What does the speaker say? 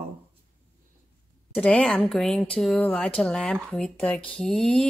Today I'm going to light a lamp with the ghee.